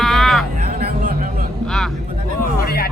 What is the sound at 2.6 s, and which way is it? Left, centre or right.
Music, left.